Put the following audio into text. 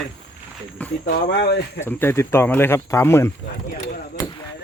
ติดต่อมาเลย สนใจติดต่อมาเลยครับ30,000